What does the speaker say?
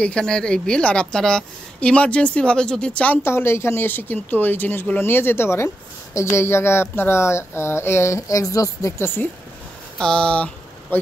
এইখানের এই বিল। আর আপনারা ইমার্জেন্সিভাবে যদি চান তাহলে এইখানে এসে কিন্তু এই জিনিসগুলো নিয়ে যেতে পারেন। এই যে এই জায়গায় আপনারা এক্সজস্ট দেখতেছি।